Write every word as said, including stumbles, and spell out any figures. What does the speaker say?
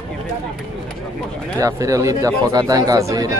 Aqui é a Feira Livre de Afogado da Ingazeira.